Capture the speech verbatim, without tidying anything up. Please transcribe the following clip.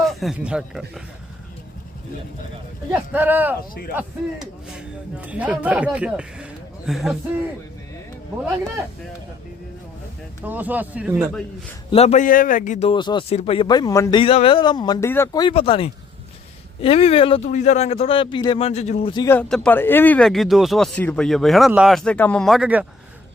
ਚੱਕ। ਪਚੱਤਰ, ਅੱਸੀ, ਯਾਰ ਨਾ ਅੱਸੀ ਬੋਲਾਂਗੇ ਨਾ, ਦੋ ਸੌ ਅੱਸੀ ਰੁਪਏ ਬਾਈ। ਲੈ ਬਈ, ਇਹ ਵੈਗੀ ਦੋ ਸੌ ਅੱਸੀ ਰੁਪਏ। ਬਈ ਮੰਡੀ ਦਾ ਵੇ ਦਾ ਮੰਡੀ ਦਾ ਕੋਈ ਪਤਾ ਨਹੀਂ। ਇਹ ਵੀ ਵੇਖ ਲਓ, ਤੂੜੀ ਦਾ ਰੰਗ ਥੋੜਾ ਜਿਹਾ ਪੀਲੇ ਮਨ ਚ ਜ਼ਰੂਰ ਸੀਗਾ ਤੇ ਪਰ ਇਹ ਵੀ ਵੈਗੀ ਦੋ ਸੌ ਅੱਸੀ ਰੁਪਏ ਬਈ, ਹਨਾ। ਲਾਸਟ ਤੇ ਕੰਮ ਮੱਗ ਗਿਆ।